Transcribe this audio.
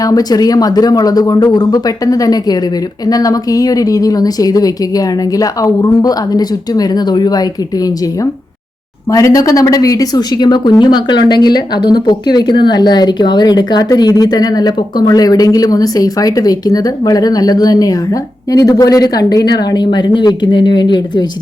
ആകുമ്പോൾ ചെറിയ മധുരമുള്ളത് കൊണ്ട് ഉറുമ്പ് പെട്ടെന്ന് തന്നെ കയറി വരും. എന്നാൽ നമുക്ക് ഈ ഒരു രീതിയിലൊന്ന് ചെയ്ത് വെക്കുകയാണെങ്കിൽ ആ ഉറുമ്പ് അതിന്റെ ചുറ്റും വരുന്നത് ഒഴിവായി കിട്ടുകയും ചെയ്യും. മരുന്നൊക്കെ നമ്മുടെ വീട്ടിൽ സൂക്ഷിക്കുമ്പോൾ കുഞ്ഞു മക്കളുണ്ടെങ്കിൽ അതൊന്ന് പൊക്കി വെക്കുന്നത് നല്ലതായിരിക്കും. അവരെടുക്കാത്ത രീതിയിൽ തന്നെ നല്ല പൊക്കമുള്ള എവിടെയെങ്കിലും ഒന്ന് സേഫായിട്ട് വെക്കുന്നത് വളരെ നല്ലത് തന്നെയാണ്. ഞാൻ ഇതുപോലെ ഒരു കണ്ടെയ്നറാണ് ഈ മരുന്ന് വെക്കുന്നതിന് വേണ്ടി എടുത്തു വെച്ചിരിക്കുന്നത്.